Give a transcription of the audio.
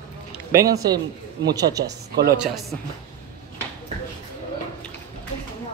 Vénganse, muchachas, colochas.